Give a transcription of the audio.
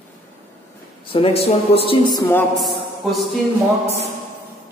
So next one, questions marks. Question marks.